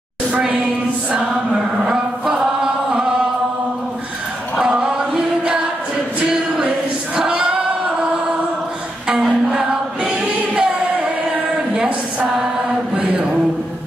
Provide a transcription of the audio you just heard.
Spring, summer, or fall, all you got to do is call, and I'll be there. Yes, I will.